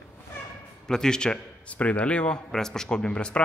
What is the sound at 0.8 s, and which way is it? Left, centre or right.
A man's voice, centre.